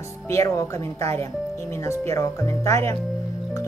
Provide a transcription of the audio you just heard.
С первого комментария. Именно с первого комментария.